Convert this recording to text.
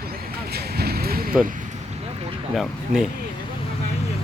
ต้น พี่น้องนี่